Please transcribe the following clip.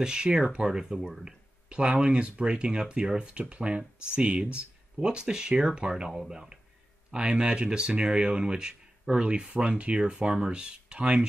The share part of the word. Plowing is breaking up the earth to plant seeds. But what's the share part all about? I imagined a scenario in which early frontier farmers time